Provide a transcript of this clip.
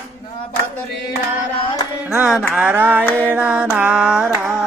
Badri Narayana Narayana Narayana.